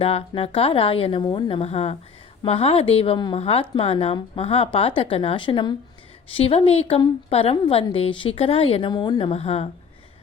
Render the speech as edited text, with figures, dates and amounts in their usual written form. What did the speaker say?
ನಕಾರಾಯ ನಮೋ ನಮಃ. ಮಹಾದೇವಂ ಮಹಾತ್ಮಾನಾಂ ಮಹಾಪಾತಕನಾಶನಂ ಶಿವಮೇಕಂ ಪರಂ ವಂದೇ ಶಿಖರಾಯ ನಮೋ ನಮಃ.